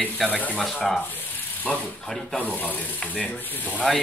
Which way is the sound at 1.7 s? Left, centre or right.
Left.